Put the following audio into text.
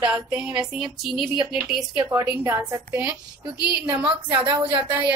डालते हैं, वैसे ही आप चीनी भी अपने टेस्ट के अकॉर्डिंग डाल सकते हैं, क्योंकि नमक ज़्यादा हो जाता है या।